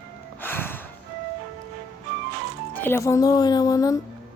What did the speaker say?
Telefondan oynamanın.